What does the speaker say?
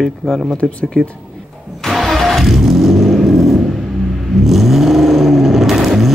Galima taip sakyt.